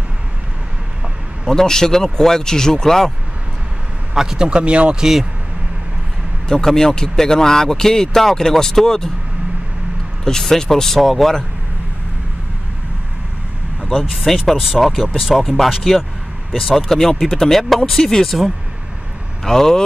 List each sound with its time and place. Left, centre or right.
1.5 s speech: centre
4.1 s speech: centre
6.5 s speech: centre
10.2 s speech: centre
13.8 s speech: centre